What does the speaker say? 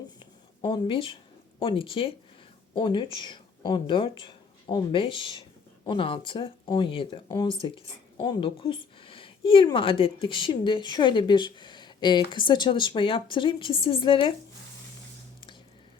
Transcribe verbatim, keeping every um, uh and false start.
on bir, on iki, on üç, on dört, on beş, on altı, on yedi, on sekiz, on dokuz, yirmi adetlik. Şimdi şöyle bir, e, kısa çalışma yaptırayım ki sizlere.